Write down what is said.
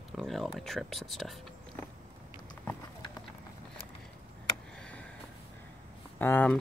All my trips and stuff.